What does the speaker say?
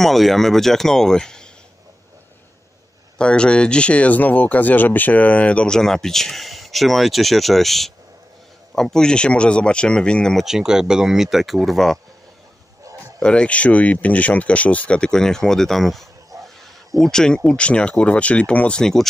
Malujemy, będzie jak nowy. Także dzisiaj jest znowu okazja, żeby się dobrze napić. Trzymajcie się, cześć. A później się może zobaczymy w innym odcinku, jak będą mite, kurwa, Reksiu i 56, tylko niech młody tam uczeń ucznia, kurwa, czyli pomocnik ucznia.